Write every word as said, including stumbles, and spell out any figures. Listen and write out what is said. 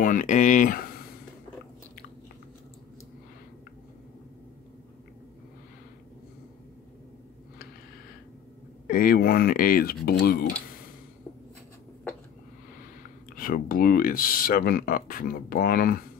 one A. A one A is blue. So blue is seven up from the bottom.